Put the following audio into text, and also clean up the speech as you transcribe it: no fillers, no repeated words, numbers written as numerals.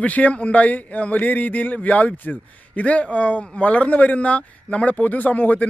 വിഷയം ഉണ്ടായി വലിയ രീതിയിൽ വ്യാപിച്ചത്. ഇത് വളർന്നു വരുന്ന നമ്മുടെ പൊതുസമൂഹത്തിന്.